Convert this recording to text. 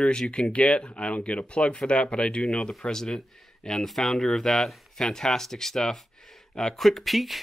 You can get. I don't get a plug for that, but I do know the president and the founder of that. Fantastic stuff. Quick peek.